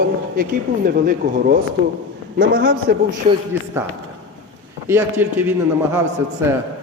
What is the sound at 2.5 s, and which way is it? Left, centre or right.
Speech, right.